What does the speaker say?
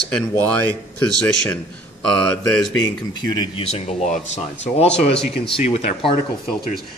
And Y position that is being computed using the law of sine. So also, as you can see with our particle filters,